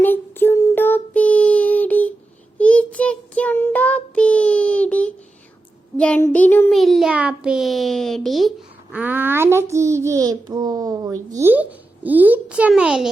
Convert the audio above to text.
ആനയ്ക്കുണ്ടോ പേടി, ഈച്ചയ്ക്കുണ്ടോ പേടി? രണ്ടിനുമില്ല പേടി. ആന കീഴെ പോയി, ഈച്ച മേലെ.